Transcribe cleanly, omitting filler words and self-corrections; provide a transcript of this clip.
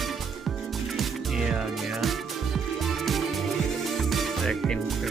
ये आ गया सेकंड।